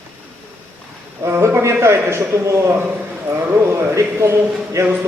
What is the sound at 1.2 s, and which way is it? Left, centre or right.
A man's voice, right.